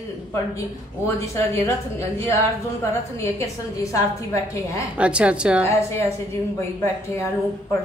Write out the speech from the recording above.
पर जी, वो जिस तरह जी रथ जी, अर्जुन का रथ नहीं है, कृष्ण जी सारथी बैठे हैं। अच्छा, अच्छा। ऐसे ऐसे जी भाई बैठे हैं ऊपर।